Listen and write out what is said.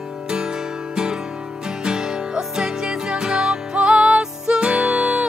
Você diz eu não posso.